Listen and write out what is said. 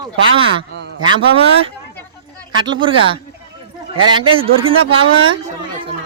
పామా? ఏం పాము? కట్టల పురుగా? వెంకటేష్ దొరికిందా పాము?